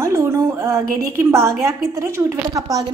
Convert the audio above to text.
ලූණු ගෙඩියකින් භාගයක් විතර චූටිවට කපාගෙන.